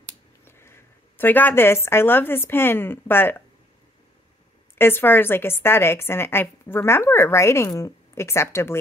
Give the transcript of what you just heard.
So I got this. I love this pen, but as far as like aesthetics, and I remember it writing acceptably.